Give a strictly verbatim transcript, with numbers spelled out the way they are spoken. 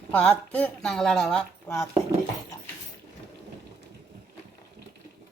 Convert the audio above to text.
பார்த்து நாங்கள் அளவாக பார்த்து செய்யலாம்.